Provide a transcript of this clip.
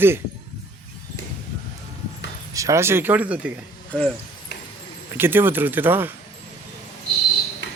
ते शाळा शेळकेवाडीत होती काय? किती मित्र होते तेव्हा?